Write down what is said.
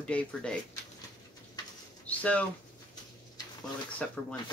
Day for day. So, well, except for one thing.